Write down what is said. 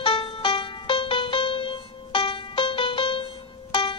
(no speech)